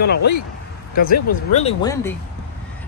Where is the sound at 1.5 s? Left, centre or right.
Centre.